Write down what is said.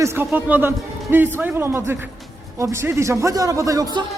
Kapatmadan Nisa'yı bulamadık. Aa, bir şey diyeceğim. Hadi arabada yoksa.